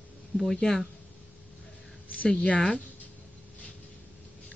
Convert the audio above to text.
Voy a sellar.